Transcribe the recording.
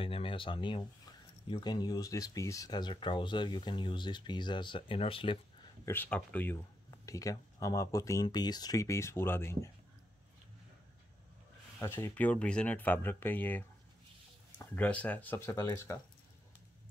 में आसानी हो। You can use this piece as a trouser, you can use this piece as inner slip, it's up to you. ठीक है, हम आपको 3 piece पूरा देंगे। अच्छा जी, प्योर ब्रीजनेट फैब्रिक पे ये ड्रेस है। सबसे पहले इसका।